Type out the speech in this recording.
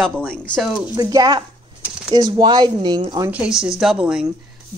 Doubling. So the gap is widening on cases doubling.